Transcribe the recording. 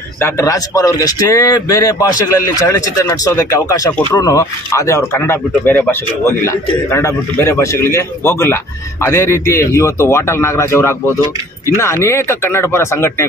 Doctor Rajkumar ಅವ್ರಿಗೆ ಎಷ್ಟೇ ಬೇರೆ ಭಾಷೆಗಳಲ್ಲಿ ಚಲನಚಿತ್ರ ನಟಿಸೋದಕ್ಕೆ ಅವಕಾಶ ಕೊಟ್ಟರು, ಆದರೆ ಅವರು ಕನ್ನಡ ಬಿಟ್ಟು ಬೇರೆ ಭಾಷೆಗಳಿಗೆ ಹೋಗಿಲ್ಲ, ಕನ್ನಡ ಬಿಟ್ಟು ಬೇರೆ ಭಾಷೆಗಳಿಗೆ ಹೋಗಿಲ್ಲ. ಅದೇ ರೀತಿ ಇವತ್ತು ವಾಟಾಳ್ ನಾಗರಾಜ್ ಅವರಾಗ್ಬೋದು, ಇನ್ನು ಅನೇಕ ಕನ್ನಡ ಪರ ಸಂಘಟನೆ.